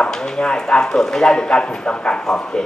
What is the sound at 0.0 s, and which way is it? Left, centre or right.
A man's voice, centre.